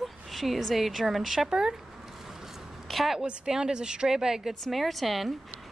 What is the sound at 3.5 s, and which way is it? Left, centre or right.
Speech, centre.